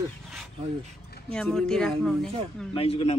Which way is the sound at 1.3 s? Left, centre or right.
Centre.